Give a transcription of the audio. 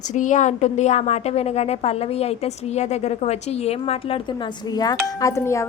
శ్రీయ అంటుంది. ఆ మాట వినగానే పల్లవి అయితే శ్రీయ దగ్గరకు వచ్చి, ఏం మాట్లాడుతున్నావు శ్రీయ, అతను ఎవరు?